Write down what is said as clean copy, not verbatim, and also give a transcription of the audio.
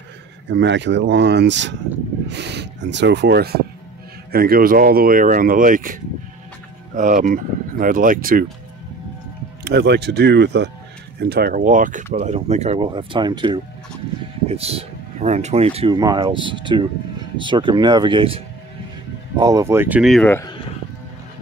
Immaculate lawns and so forth. And it goes all the way around the lake. And I'd like to do the entire walk, but I don't think I will have time to. It's around 22 miles to circumnavigate all of Lake Geneva.